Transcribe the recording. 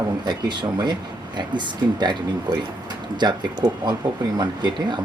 এবং একই সময়ে স্কিন টাইটেনিং করি, যাতে খুব অল্প পরিমাণ কেটে।